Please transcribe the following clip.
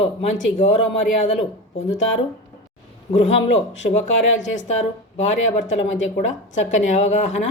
మంచి గౌరవ మర్యాదలు పొందుతారు. గృహంలో శుభకార్యాలు చేస్తారు. భార్యాభర్తల మధ్య కూడా చక్కని అవగాహన.